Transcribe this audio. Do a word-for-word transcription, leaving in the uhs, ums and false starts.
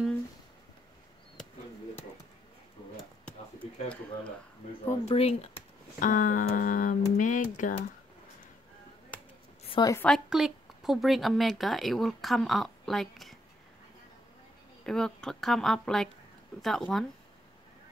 Be careful, Purbring a Mega. So if I click Purbring a Mega, it will come out like it will come up like that one.